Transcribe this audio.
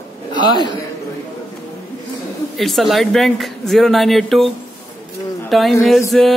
Hi. It's a light bank 0982. Time is.